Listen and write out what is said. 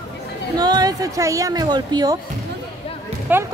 No, ese Chaía me golpeó. Él.